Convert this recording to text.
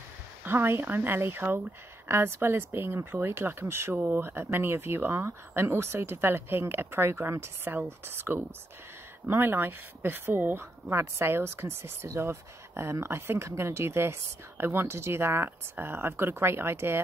Hi, I'm Ellie Cole. As well as being employed, like I'm sure many of you are, I'm also developing a programme to sell to schools. My life before RadSales consisted of, I think I'm going to do this, I want to do that, I've got a great idea,